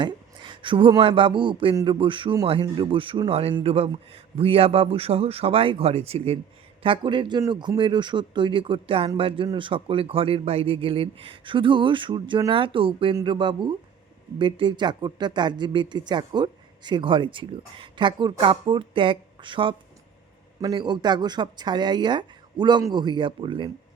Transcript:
শুভময় বাবু, উপেন্দ্র বসু, মহেন্দ্র বসু, নরেন্দ্রবাবু, ভূঁইয়াবাবু সহ সবাই ঘরে ছিলেন। ঠাকুরের জন্য ঘুমের ওষুধ তৈরি করতে আনবার জন্য সকলে ঘরের বাইরে গেলেন। শুধু সূর্যনাথ ও উপেন্দ্রবাবু বেটে চাকরটা, তার যে বেটে চাকর, সে ঘরে ছিল। ঠাকুর কাপড় ত্যাগ সব, মানে ও তাগো সব ছাড়াইয়া উলঙ্গ হইয়া পড়লেন।